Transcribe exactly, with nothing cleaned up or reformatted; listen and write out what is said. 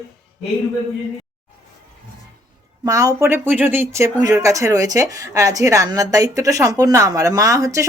এই রূপে পুজো। মা ওপরে পুজো দিচ্ছে, পুজোর কাছে রয়েছে। আর আজকে রান্নার দায়িত্বটা সম্পূর্ণ আমার। মা হচ্ছে।